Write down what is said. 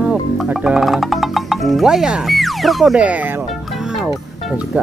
Wow, ada buaya krokodil. Wow, dan juga